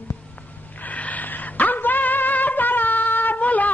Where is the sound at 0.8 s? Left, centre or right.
Left.